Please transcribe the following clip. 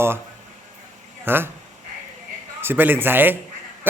ฮะ สิไปเล่นไส?